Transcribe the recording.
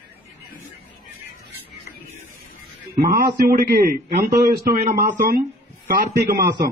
మహాశివుడికి ఎంతో ఇష్టమైన మాసం కార్తీక మాసం.